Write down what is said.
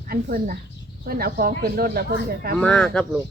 อันเพิ่นน่ะ เพิ่นเอาของขึ้นรถแล้วเพิ่นก็กลับ มากับลูก